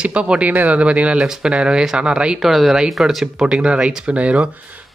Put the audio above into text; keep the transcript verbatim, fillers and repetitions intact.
சிப்பை போட்டிங்கன்னா இது வந்து பார்த்தீங்கன்னா லெஃப்ட் ஸ்பின் ஆயிரும் கைஸ். ஆனால் ரைட்டோட ரைட்டோட சிப் போட்டிங்கன்னா ரைட் ஸ்பின் ஆயிரும்.